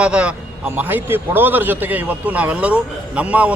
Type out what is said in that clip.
ಮಾಹಿತಿ ಕೊಡೋದರ ಜೊತೆಗೆ ಇವತ್ತು ನಾವೆಲ್ಲರೂ ನಮ್ಮ.